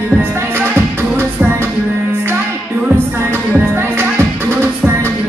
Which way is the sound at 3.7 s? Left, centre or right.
Right.